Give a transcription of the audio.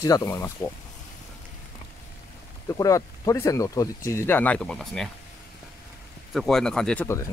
だと思います、こう。で、これは鳥線の土地ではないと思いますね。ちょっとこういう感じでちょっとですね。